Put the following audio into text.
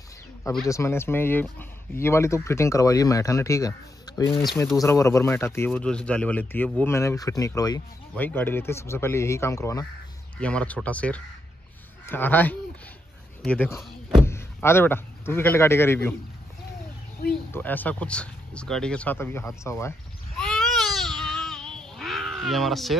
अभी जैसे मैंने इसमें ये वाली तो फिटिंग करवा ली मैट है ना, ठीक है। अभी इसमें दूसरा वो रबर मैट आती है, वो जो जाली वाली आती है, वो मैंने अभी फिट नहीं करवाई। भाई गाड़ी लेते सबसे पहले यही काम करवाना। ये हमारा छोटा शेर आ रहा है, ये देखो। आ जा बेटा, तू भी कर ले गाड़ी का रिव्यू। तो ऐसा कुछ इस गाड़ी के साथ अभी हादसा हुआ है। ये हमारा शेर।